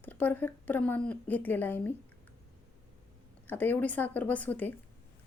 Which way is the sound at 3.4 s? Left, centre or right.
Centre.